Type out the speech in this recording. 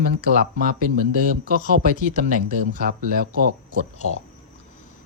มันกลับมาเป็นเหมือนเดิมก็เข้าไปที่ตำแหน่งเดิมครับ แล้วก็กดออก